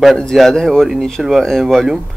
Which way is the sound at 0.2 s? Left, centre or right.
Centre.